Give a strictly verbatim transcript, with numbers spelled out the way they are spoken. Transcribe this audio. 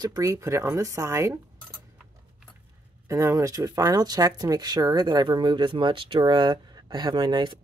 Debris, put it on the side. And then I'm gonna do a final check to make sure that I've removed as much Dura. I have my nice